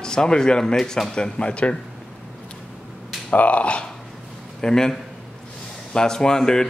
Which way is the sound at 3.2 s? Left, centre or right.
Left.